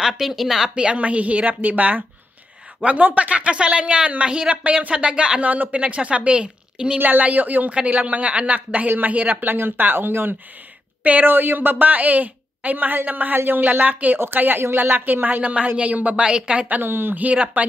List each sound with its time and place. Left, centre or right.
0.0 s speech: centre
0.7 s a woman's voice: right
5.4 s a woman's voice: right
7.0 s a woman's voice: right
15.4 s a woman's voice: right
16.8 s speech: right
17.2 s a woman's voice: right